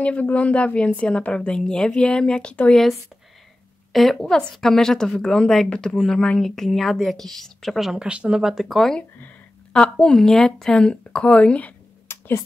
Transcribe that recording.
Nie wygląda, więc ja naprawdę nie wiem, jaki to jest. U was w kamerze to wygląda, jakby to był normalnie gniady, jakiś, przepraszam, kasztanowaty koń. A u mnie ten koń jest